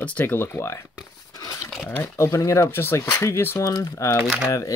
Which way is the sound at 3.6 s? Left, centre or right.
Left.